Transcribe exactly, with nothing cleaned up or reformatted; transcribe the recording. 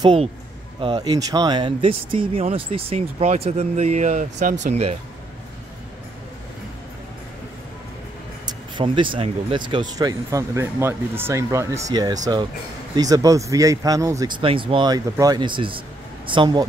Full uh, inch high, and this T V honestly seems brighter than the uh, Samsung there. From this angle, let's go straight in front of it. It might be the same brightness. Yeah, so these are both V A panels, explains why the brightness is somewhat